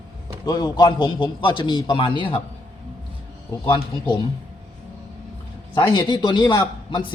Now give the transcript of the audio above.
โดยอุปกรณ์ผมก็จะมีประมาณนี้นะครับ อุปกรณ์ของผม สาเหตุที่ตัวนี้มามัน